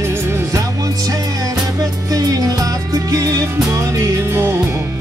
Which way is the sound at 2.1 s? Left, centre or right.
Right.